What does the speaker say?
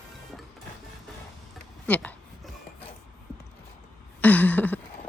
Nie.